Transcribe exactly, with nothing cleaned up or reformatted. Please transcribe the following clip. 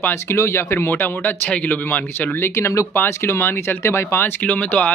पाँच किलो या फिर मोटा मोटा छः किलो भी मान के चलो, लेकिन हम लोग पाँच किलो मान के चलते हैं भाई। पाँच किलो में तो आप।